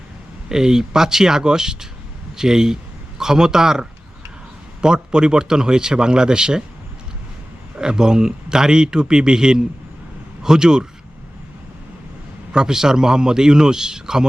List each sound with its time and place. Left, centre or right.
0.4 s a man's voice: centre
7.8 s a man's voice: centre
12.5 s a man's voice: centre